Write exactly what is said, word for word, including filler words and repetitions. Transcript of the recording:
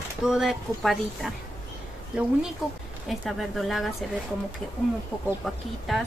Toda copadita. Lo único, esta verdolaga se ve como que un poco opaquita.